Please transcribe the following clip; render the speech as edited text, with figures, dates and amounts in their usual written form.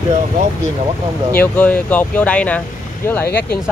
Có ốc viên nào bắt không được. Nhiều người cột vô đây nè, với lại gác chân.